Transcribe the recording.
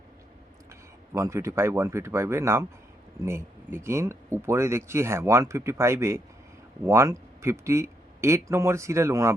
155, 155-এ নাম নেই, লেকিন উপরে দেখছি, হ্যাঁ, 155-এ 158 নম্বর সিরিয়াল। ওনার।